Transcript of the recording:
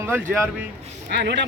వందలు JRV.